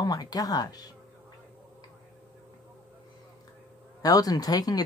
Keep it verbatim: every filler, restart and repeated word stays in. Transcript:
Oh my gosh. Helton taking it.